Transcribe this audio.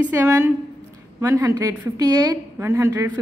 7, 158, 100.